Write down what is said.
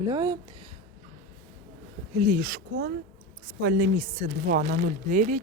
Ліжко, спальне місце 2 на 0,9.